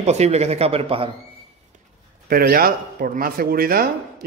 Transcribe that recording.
Imposible que se escape el pájaro. Pero ya, por más seguridad.